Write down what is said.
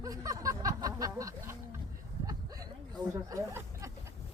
다 오셨어요?